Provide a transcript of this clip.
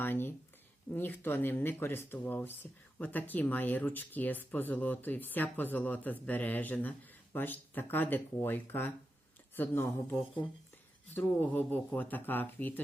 Ніхто ним не користувався. Отакі має ручки з позолотою, вся позолота збережена. Бачите, така деколька з одного боку, з другого боку отака квіточка.